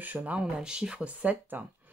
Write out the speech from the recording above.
Chemin, on a le chiffre 7.